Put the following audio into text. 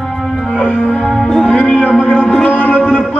ಹಿರಿಯ ಮಗನ ದುರಾಲೋಚನೆ.